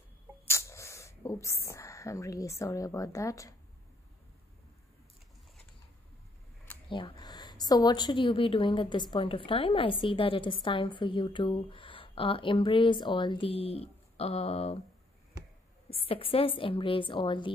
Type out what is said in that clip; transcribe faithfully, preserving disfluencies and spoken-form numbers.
Oops, I'm really sorry about that. Yeah. So what should you be doing at this point of time? I see that it is time for you to uh, embrace all the uh, success, embrace all the